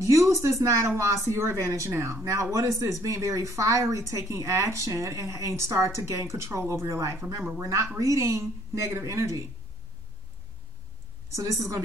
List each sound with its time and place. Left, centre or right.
0.0 s speech: right
11.3 s speech: right